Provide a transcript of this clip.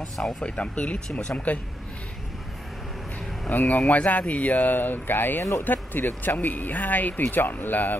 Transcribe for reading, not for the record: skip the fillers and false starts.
6,84 lít trên 100 cây. Ngoài ra thì cái nội thất thì được trang bị hai tùy chọn là.